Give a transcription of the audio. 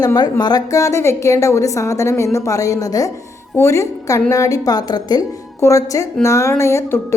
നമ്മൾ മറക്കാതെ വെക്കേണ്ട ഒരു സാധനം എന്ന് പറയുന്നത് ഒരു കണ്ണാടി പാത്രത്തിൽ കുറച്ച് നാണയത്തുട്ടുകൾ.